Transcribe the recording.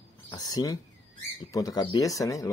Assim, de ponta cabeça, né?